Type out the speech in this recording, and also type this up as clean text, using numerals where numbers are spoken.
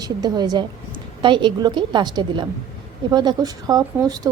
সিদ্ধ হয়ে যায়, তাই এগুলোকেই লাস্টে দিলাম। এবার দেখো সমস্ত।